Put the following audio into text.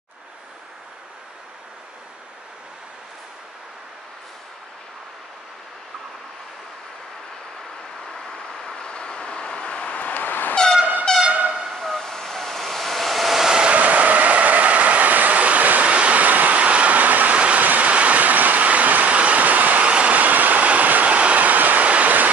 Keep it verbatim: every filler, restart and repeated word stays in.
(no speech)